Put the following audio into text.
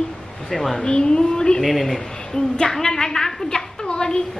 Terus yang mana? Bingung lagi. Ini. Jangan, anak aku jatuh lagi.